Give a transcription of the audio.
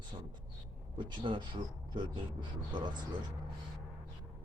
Asandır. Bu iki dənə şurup, gördüyünüz bu şuruplar açılır.